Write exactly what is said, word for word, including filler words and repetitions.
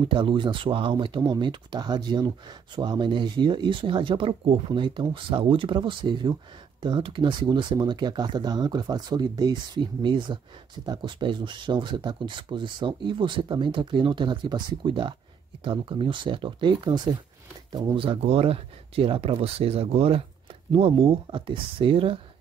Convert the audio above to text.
Muita luz na sua alma, então o momento que está radiando sua alma, energia, isso irradia para o corpo, né? Então, saúde para você, viu? Tanto que na segunda semana aqui a carta da âncora fala de solidez, firmeza, você está com os pés no chão, você está com disposição e você também está criando alternativa para se cuidar e está no caminho certo, ok, Câncer? Então vamos agora tirar para vocês agora, no amor, a terceira.